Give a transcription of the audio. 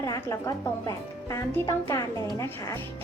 รักแล้วก็ตรงแบบตามที่ต้องการเลยนะคะ